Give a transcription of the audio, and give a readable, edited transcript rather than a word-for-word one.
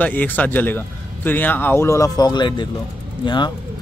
एक साथ जलेगा। फिर यहाँ आउल वाला फॉग लाइट देख लो, यहाँ।